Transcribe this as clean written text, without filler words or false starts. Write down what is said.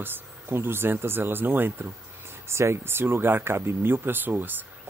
com 200 elas não entram. Se o lugar cabe 1.000 pessoas,